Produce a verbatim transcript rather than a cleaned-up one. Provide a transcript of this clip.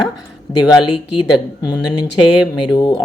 దివాళీకి దగ్ ముందు నుంచే మీరు.